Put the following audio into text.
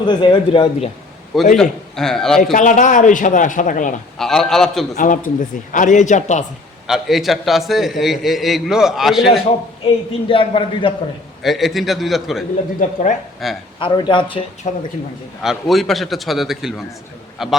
চলতেছে ওই দুটা, ওই দুটা। ওই দুটা, হ্যাঁ, আলাপ এই কালাটা আর ওই সাদা সাদা কালাটা। আলাপ চলতেছে। আলাপ চলতেছে। আর এই চারটা আছে। আর এই চারটা আছে, এইগুলো আসে। এগুলা সব এই তিনটা একবারে দুই দাঁত করে। এই তিনটা দুই দাঁত করে। এগুলা দুই দাঁত করে। হ্যাঁ। আর ওইটা হচ্ছে ছ দাঁতে খিল ভাঙছে। আর ওই পাশেরটা ছয় দাঁতে খিল ভাঙছে। আর।